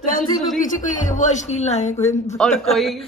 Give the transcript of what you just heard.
पीछे कोई वो अश्लील ना है कोई और कोई।